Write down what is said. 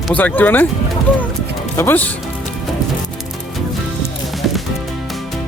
Appus ആക്റ്റീവാണ്. Appus.